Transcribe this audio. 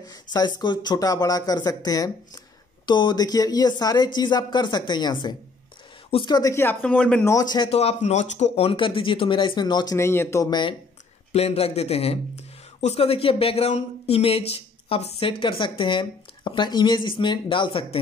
Size को छोटा बड़ा कर सकते हैं। तो देखिए ये सारे चीज़ आप कर सकते हैं यहाँ से। उसके बाद देखिए अपने मोबाइल में नॉच है तो आप नॉच को ऑन कर दीजिए। तो मेरा इसमें नॉच नहीं है तो मैं प्लेन रख देते हैं। उसका देखिए बैकग्राउंड इमेज आप सेट कर सकते हैं, अपना इमेज इसमें डाल सकते हैं।